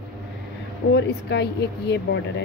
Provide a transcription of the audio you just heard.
और इसका एक ये बॉर्डर है।